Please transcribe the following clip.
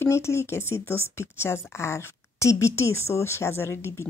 Definitely, you can see those pictures are TBT, so she has already been.